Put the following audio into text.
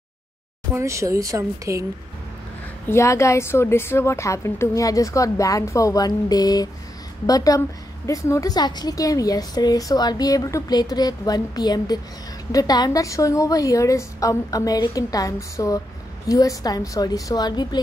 I want to show you something. Yeah guys, so this is what happened to me. I just got banned for one day. But this notice actually came yesterday, so I'll be able to play today at 1 p.m. The time that's showing over here is American time, so US time, sorry. So I'll be playing.